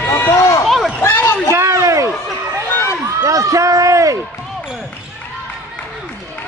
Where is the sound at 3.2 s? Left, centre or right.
Right.